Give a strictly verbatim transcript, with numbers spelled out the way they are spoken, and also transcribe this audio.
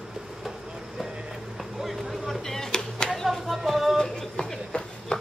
はい、サボサボ。